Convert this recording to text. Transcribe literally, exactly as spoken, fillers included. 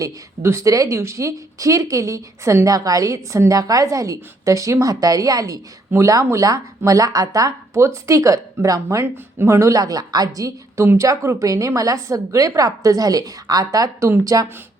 दुसऱ्या दिवशी खीर केली. संध्याकाळी संध्याकाळ झाली तशी म्हातारी आली. मुला मुला, मला आता पोचती कर. ब्राह्मण म्हणू लागला, आजी, तुमच्या कृपेने मला सगळे प्राप्त झाले. आता तुमच्या.